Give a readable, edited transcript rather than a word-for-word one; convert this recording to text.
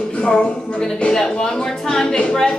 We're going to do that one more time. Big breath.